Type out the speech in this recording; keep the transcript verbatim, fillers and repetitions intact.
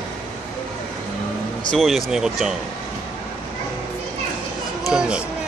うん、すごいですね、こっちゃん。興味ない。